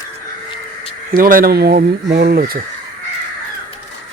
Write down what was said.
ഇതുകൂടെ അതിന്റെ മുകളിൽ വെച്ചു.